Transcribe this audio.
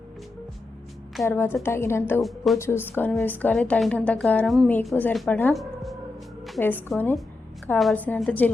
తర్వాత తగినంత ఉప్పు చూసుకొని వేసుకోవాలి. తగినంత కారం మీకు సరిపడా వేసుకొని కావాల్సినంత జీలకర్ర.